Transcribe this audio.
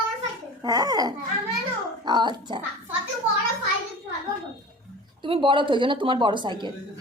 হ্যাঁ, আচ্ছা, তুমি বড় তো, ওই জন্য তোমার বড় সাইকেল।